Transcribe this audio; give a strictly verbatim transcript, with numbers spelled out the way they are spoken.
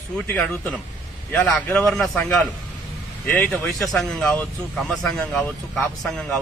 సూటిగా అడుగుతున్నాం, ఇవాళ అగ్రవర్ణ సంఘాలు ఏదైతే వైశ్య సంఘం కావచ్చు, కమ్మ సంఘం కావచ్చు, కాపు సంఘం కావచ్చు.